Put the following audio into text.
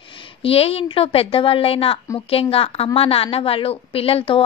ఏ ఇంట్లో పెద్దవాళ్ళైనా ముఖ్యంగా అమ్మ నాన్న వాళ్ళు పిల్లలతో